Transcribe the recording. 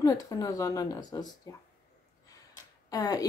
drin, sondern es ist ja.